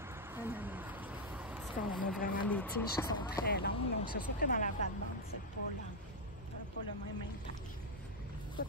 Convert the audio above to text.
Parce qu'on a vraiment des tiges qui sont très longues. Donc, c'est sûr que dans la plate-bande, c'est pas le même impact.